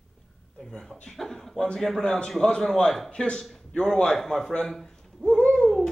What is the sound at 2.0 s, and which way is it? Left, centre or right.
A man's voice, left.